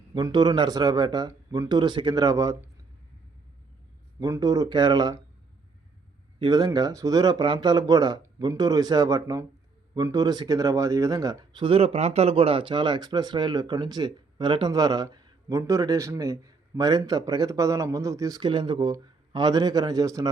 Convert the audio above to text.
గుంటూరు నరసరావుపేట, గుంటూరు సికింద్రాబాద్, గుంటూరు కేరళ, ఈ విధంగా సుదూర ప్రాంతాలకు కూడా గుంటూరు విశాఖపట్నం, గుంటూరు సికింద్రాబాద్, ఈ విధంగా సుదూర ప్రాంతాలకు కూడా చాలా ఎక్స్ప్రెస్ రైళ్లు ఇక్కడ నుంచి వెళ్ళటం ద్వారా గుంటూరు స్టేషన్ని మరింత ప్రగతి పదంలో ముందుకు తీసుకెళ్లేందుకు ఆధునీకరణ చేస్తున్నారు.